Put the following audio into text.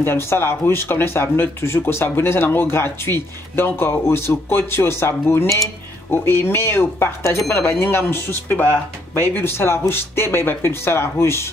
Ya Lusala Rouge, comme ça bino toujours kos'abonner, eza Nango gratuit. Donc okoti, os'abonner, oaime, opartage mpona baninga mosusu mpe bayebi Lusala Rouge te, bayeba mpe Lusala Rouge.